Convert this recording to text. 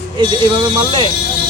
এই যে এইভাবে মারলে।